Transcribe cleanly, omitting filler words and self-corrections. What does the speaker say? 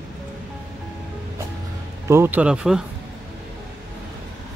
Doğu tarafı.